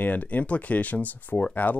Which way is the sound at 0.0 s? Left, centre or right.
Left.